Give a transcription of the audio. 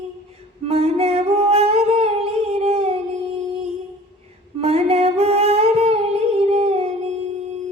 ಮನವು ಅರಳಿರಲಿ, ಮನವು ಅರಳಿರಲಿ.